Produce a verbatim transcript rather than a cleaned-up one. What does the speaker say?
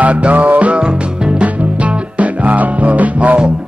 Daughter, and I love all.